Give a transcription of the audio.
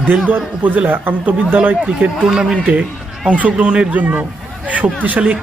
দেলদুয়ার উপজেলা আন্তঃবিদ্যালয় ক্রিকেট টুর্নামেন্টে অংশগ্রহণের জন্য শক্তিশালী।